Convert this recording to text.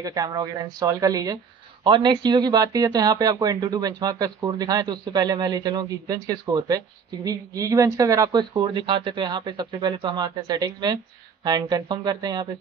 का कैमरा वगैरह इंस्टॉल कर लीजिए। और नेक्स्ट चीज़ों की बात की जाए तो यहाँ पे आपको N2 benchmark का स्कोर दिखाएं तो उससे पहले मैं ले चलूँ गीकबेंच के स्कोर पे। क्योंकि गीकबेंच का अगर आपको स्कोर दिखाते तो यहाँ पे सबसे पहले तो हम आते हैं सेटिंग्स में एंड कंफर्म करते हैं यहाँ पे।